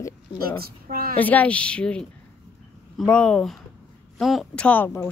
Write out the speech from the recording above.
Bro. It's prime. This guy's shooting. Bro, don't talk, bro.